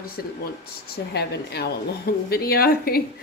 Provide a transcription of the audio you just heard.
I just didn't want to have an hour-long video.